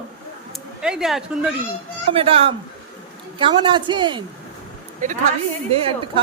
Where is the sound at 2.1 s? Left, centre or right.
Centre.